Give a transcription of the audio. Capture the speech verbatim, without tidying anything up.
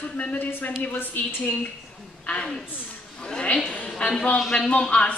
Memories when he was eating ants. Okay? And mom, when mom asked